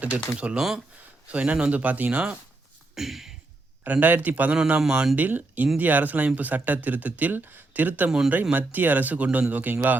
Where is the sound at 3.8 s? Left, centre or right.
Right.